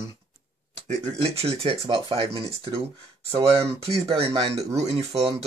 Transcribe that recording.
It literally takes about 5 minutes to do. So please bear in mind that rooting your phone